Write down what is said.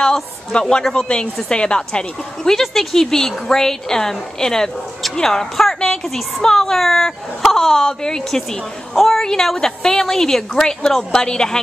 Else but wonderful things to say about Teddy. We just think he'd be great in a, you know, an apartment because he's smaller. Oh, very kissy. Or, you know, with a family, he'd be a great little buddy to hang